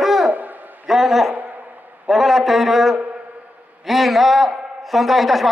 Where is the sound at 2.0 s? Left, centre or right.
Centre.